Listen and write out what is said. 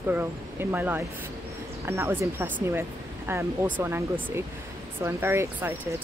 Squirrel in my life, and that was in Plas Newydd, also on Anglesey. So I'm very excited.